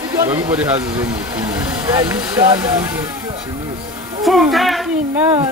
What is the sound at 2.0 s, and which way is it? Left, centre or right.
Speech, centre.